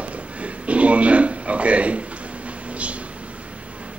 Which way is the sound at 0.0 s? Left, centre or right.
Right.